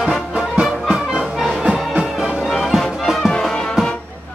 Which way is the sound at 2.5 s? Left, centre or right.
Centre.